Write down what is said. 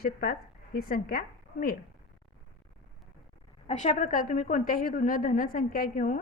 5 ही संख्या मिळेल. अशा प्रकारे तुम्ही कोणत्याही ऋण धन संख्या घेऊन.